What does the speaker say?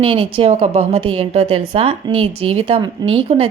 నేను ఇచ్చే ఒక బహుమతి ఏంటో తెలుసా? నీ జీవితం నీకు.